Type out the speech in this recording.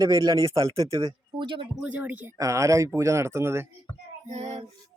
പേരിലാണ് ഈ സ്ഥലത്തെത്തിയത്? പൂജ പഠിക്കാൻ. ആരാ ഈ പൂജ നടത്തുന്നത്?